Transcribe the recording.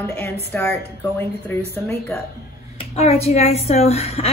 And start going through some makeup. All right, you guys, so I